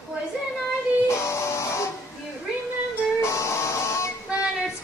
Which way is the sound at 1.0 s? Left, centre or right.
Left.